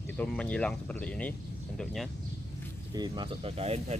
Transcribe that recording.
Itu menyilang seperti ini bentuknya, dimasuk ke kain dan